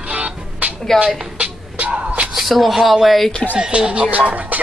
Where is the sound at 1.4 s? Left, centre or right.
Right.